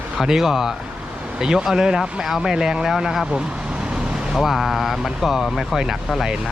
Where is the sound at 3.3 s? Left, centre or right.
Right.